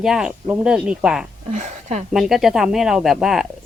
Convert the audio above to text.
ยากล้มเลิกดีกว่า ค่ะ มันก็จะทำให้เราแบบว่า